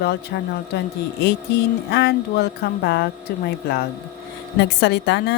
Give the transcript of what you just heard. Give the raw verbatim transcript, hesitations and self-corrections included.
Bell Channel twenty eighteen and welcome back to my vlog. Nagsalita na.